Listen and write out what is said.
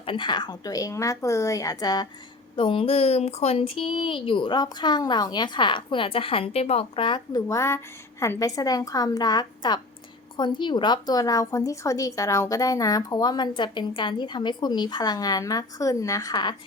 ปัญหาของตัวเองมากเลย อาจจะหลงลืมคนที่อยู่รอบข้างเราเงี้ยค่ะ คุณอาจจะหันไปบอกรักหรือว่าหันไปแสดงความรักกับคนที่อยู่รอบตัวเรา คนที่เขาดีกับเราก็ได้นะ เพราะว่ามันจะเป็นการที่ทำให้คุณมีพลังงานมากขึ้นนะคะ